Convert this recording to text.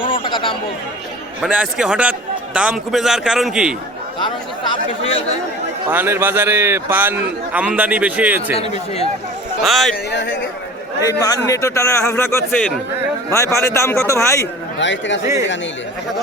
15 টাকা দাম বলছে। মানে আজকে হঠাৎ দাম কমে যাওয়ার কারণ কি? কারণ কি চাপ বেশি হয়েছে। পানের বাজারে পান আমদানি বেশি হয়েছে। বেশি হয়েছে। ভাই, এই পান নিয়ে তো টানা হাফড়া করছেন। ভাই, পানের দাম কত ভাই? 22 টাকা 24 টাকা নিলে।